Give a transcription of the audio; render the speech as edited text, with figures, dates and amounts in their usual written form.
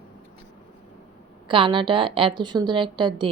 Canada এত সুন্দর একটা দেশ।